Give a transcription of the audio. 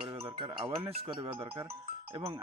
କରିବା ଦରକାର, ଆୱାରନେସ୍ କରିବା ଦରକାର ଏବଂ।